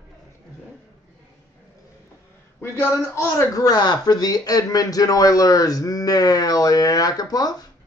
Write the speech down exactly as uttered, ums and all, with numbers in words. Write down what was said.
We've got an autograph for the Edmonton Oilers, Nail Yakupov.